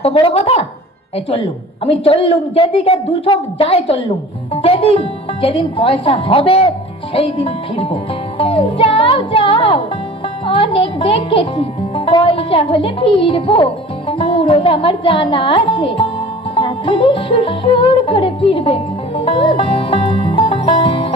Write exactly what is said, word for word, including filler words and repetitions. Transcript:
তো বড় কথা। এই চললুম, আমি চললুম, যেদিকে দু চোখ যায় চললুম। যেদিন যেদিন পয়সা হবে সেই দিন ফিরবো। যাও যাও, অনেক দেখেছি, পয়সা হলে ফিরবো। মুরদ আমার জানা আছে, এখনই সুরসুর করে ফিরবে।